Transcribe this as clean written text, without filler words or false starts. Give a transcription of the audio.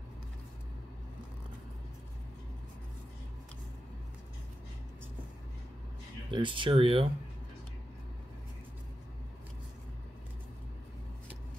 There's Chourio.